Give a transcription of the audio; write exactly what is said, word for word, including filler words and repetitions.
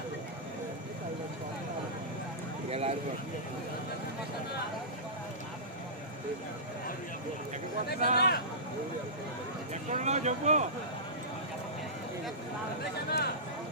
ఎక్కడున్నావు చెప్పు.